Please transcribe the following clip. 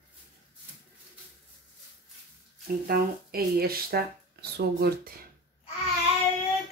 Então é esta iogurte.